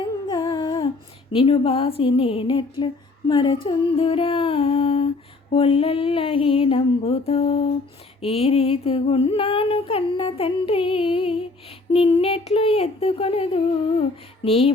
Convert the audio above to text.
రంగా నిను బాసి నేనెట్లు మరచుందురా. ఒల్లల్ల హీనంబుతో ఈ రీతిగున్నాను కన్న తండ్రి, నిన్నెట్లు ఎత్తుకొనుదు నీ.